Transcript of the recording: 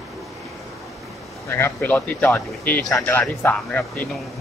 นะครับคือรถที่จอดอยู่ที่ชานชาลาที่ 3 นะครับที่นุ่ง